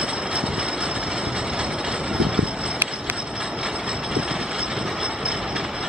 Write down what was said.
(no speech)